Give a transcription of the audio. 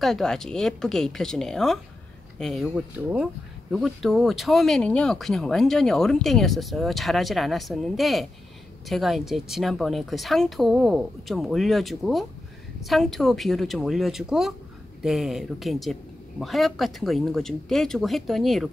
색깔도 아주 예쁘게 입혀주네요. 네, 요것도 처음에는요 그냥 완전히 얼음땡이었었어요. 자라질 않았었는데 제가 이제 지난번에 그 상토 좀 올려주고 상토 비율을 좀 올려주고, 네, 이렇게 이제 뭐 하엽 같은 거 있는 거 좀 떼주고 했더니 이렇게.